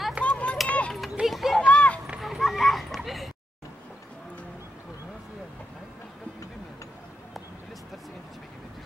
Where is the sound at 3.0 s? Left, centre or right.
Centre.